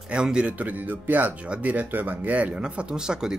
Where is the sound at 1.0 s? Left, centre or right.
Right.